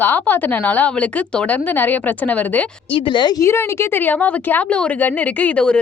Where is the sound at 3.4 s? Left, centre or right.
Left.